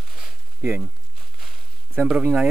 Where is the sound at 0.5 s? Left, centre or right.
Right.